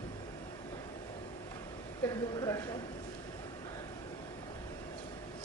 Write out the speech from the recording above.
Так было хорошо.